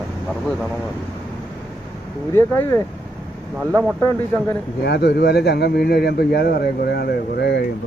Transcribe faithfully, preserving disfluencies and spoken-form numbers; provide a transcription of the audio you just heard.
വറുത്ത് തിന്നണമെന്ന്. സൂര്യക്കായുവേ നല്ല മുട്ടയുണ്ട് ഈ ചങ്കന്. ഇതിനകത്ത് ഒരു വല ചങ്കം വീണ് കഴിയുമ്പോൾ ഇയാൾ പറയും കുറേ നാൾ കുറേ കഴിയുമ്പോൾ.